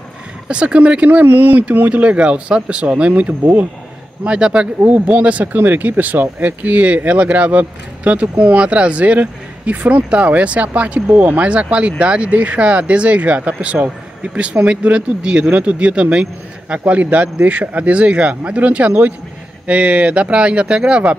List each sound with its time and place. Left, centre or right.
0.5 s speech: centre
1.2 s speech: right